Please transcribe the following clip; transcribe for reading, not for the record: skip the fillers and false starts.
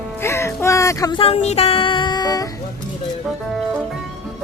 와, 감사합니다. 고맙습니다.